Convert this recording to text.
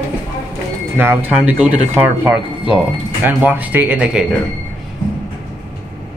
Now time to go to the car park floor and watch the indicator.